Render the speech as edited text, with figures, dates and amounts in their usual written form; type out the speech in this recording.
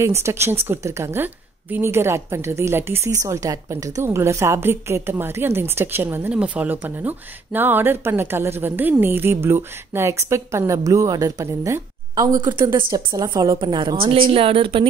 Instructions கொடுத்துருக்காங்க. Vinegar add பண்ணுறது இல்லாட்டி சீ சால்ட் ஆட் பண்ணுறது உங்களோட ஃபேப்ரிக் ஏற்ற மாதிரி அந்த இன்ஸ்ட்ரக்ஷன் வந்து நம்ம ஃபாலோ பண்ணணும். நான் ஆர்டர் பண்ண கலர் வந்து நேவி ப்ளூ. நான் எக்ஸ்பெக்ட் பண்ண ப்ளூ ஆர்டர் பண்ணியிருந்தேன். அவங்க கொடுத்திருந்த ஸ்டெப்ஸ் எல்லாம் ஃபாலோ பண்ண ஆரம்பிச்சு ஆன்லைனில் ஆர்டர் பண்ணி.